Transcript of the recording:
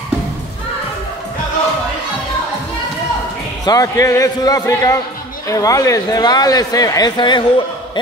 Saque de Sudáfrica. Se vale, se vale, ese es.